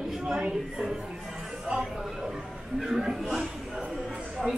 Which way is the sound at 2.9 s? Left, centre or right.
Centre.